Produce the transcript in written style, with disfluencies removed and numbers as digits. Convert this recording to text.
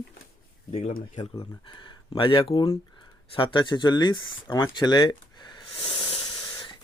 দেখলাম না, খেয়াল করলাম না। বাজে এখন 7:46। আমার ছেলে।